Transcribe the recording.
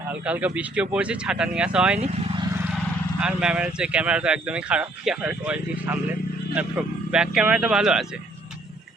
হালকা হালকা বৃষ্টিও পড়েছে, ছাতা নিয়ে আসা হয়নি। আর ম্যামের হচ্ছে ক্যামেরাটা একদমই খারাপ, ক্যামেরার কোয়ালিটির সামনে, আর ব্যাক ক্যামেরাটা ভালো আছে।